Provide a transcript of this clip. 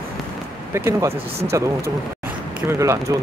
뺏기는 것 같아서 진짜 너무 좀 기분이 별로 안 좋은.